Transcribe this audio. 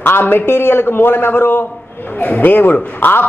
ఆ మెటీరియల్కి మూలం ఎవరు? దేవుడు. ఆ.